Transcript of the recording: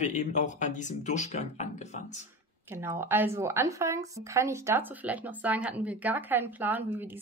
Wir eben auch an diesem Durchgang angewandt. Genau, also anfangs kann ich dazu vielleicht noch sagen, hatten wir gar keinen Plan, wie wir